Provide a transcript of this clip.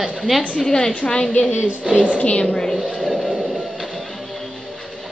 Next, he's gonna try and get his face cam ready.